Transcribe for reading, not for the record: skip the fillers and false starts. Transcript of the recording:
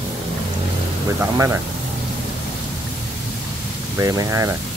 18 mét này. V12 này.